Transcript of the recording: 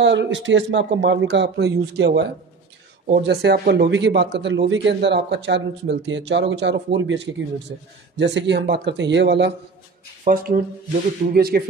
Stairs में आपका marble का आपने यूज़ किया हुआ है। और जैसे आपका लॉबी की बात करते हैं, लॉबी के अंदर आपका 4 यूनिट्स मिलती हैं, चारों के चारों 4 BHK की यूनिट्स हैं। जैसे कि हम बात करते हैं ये वाला फर्स्ट यूनिट जो कि 2 BHK।